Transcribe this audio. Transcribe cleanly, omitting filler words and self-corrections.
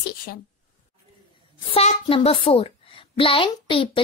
Fact number 4. Blind people